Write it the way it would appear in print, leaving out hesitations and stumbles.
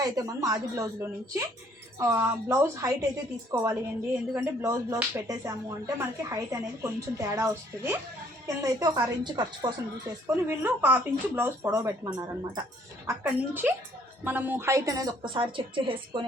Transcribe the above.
అయితే మనం ఆది బ్లౌజ్లో నుంచి బ్లౌజ్ హైట్ అయితే తీసుకోవాలి అండి. ఎందుకంటే బ్లౌజ్ పెట్టేసాము అంటే మనకి హైట్ అనేది కొంచెం తేడా వస్తుంది. కింద అయితే ఒక అర ఇంచు ఖర్చు కోసం తీసేసుకొని వీళ్ళు ఒక half inch blouse పొడవు పెట్టమన్నారనమాట. అక్కడి నుంచి మనము హైట్ అనేది ఒక్కసారి చెక్ చేసేసుకొని.